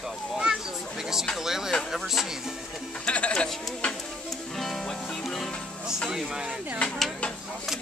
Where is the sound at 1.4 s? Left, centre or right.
Centre.